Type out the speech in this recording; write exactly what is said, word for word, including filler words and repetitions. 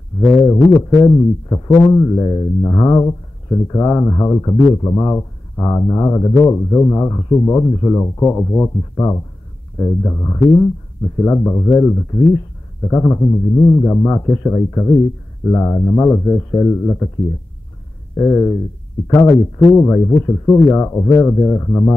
והוא יוצא מצפון לנהר שנקרא נהר אל-כביר, כלומר הנהר הגדול. זהו נהר חשוב מאוד מפני שלאורכו עוברות מספר דרכים, מסילת ברזל וכביש, וכך אנחנו מבינים גם מה הקשר העיקרי לנמל הזה של לטקיה. עיקר הייצוא והיבוא של סוריה עובר דרך נמל.